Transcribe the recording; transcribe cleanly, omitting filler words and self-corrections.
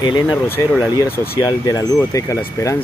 Elena Rosero, la líder social de la Ludoteca La Esperanza.